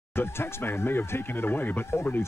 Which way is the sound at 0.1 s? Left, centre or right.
Left.